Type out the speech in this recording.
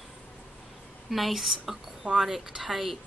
Nice aquatic type.